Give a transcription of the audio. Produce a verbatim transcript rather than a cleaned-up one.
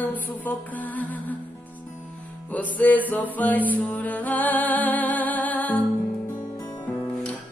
Sufocados, você só faz chorar.